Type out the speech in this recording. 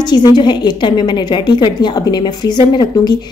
चीज़ें जो है एक टाइम में मैंने रेडी कर दिया। अब इन्हें मैं फ्रीज़र में रख दूंगी।